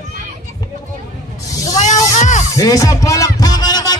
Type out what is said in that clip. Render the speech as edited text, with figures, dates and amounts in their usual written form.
Sumayaw ka! Isang palakpakan naman.